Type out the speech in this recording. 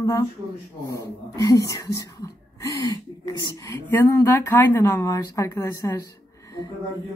Hiç konuşma valla. Hiç konuşmam. Yanımda kaynanam var arkadaşlar. O kadar diyorum.